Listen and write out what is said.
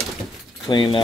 Clean